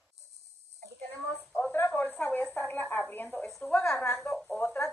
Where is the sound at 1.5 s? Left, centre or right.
Left.